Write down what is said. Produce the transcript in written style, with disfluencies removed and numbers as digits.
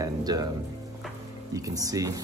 And you can see